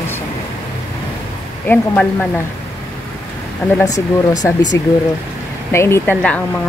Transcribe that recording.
Siya. Ayan, kumalma na. Ano lang siguro, sabi siguro. Nainitan lang ang mga